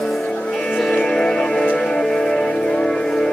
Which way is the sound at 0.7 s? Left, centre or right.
Centre.